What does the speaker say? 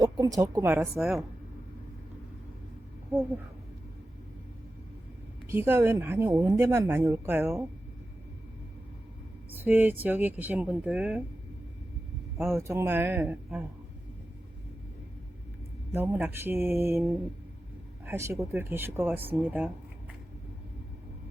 조금 젖고 말았어요. 비가 왜 많이 오는 데만 많이 올까요? 수해 지역에 계신 분들, 정말 너무 낙심하시고들 계실 것 같습니다.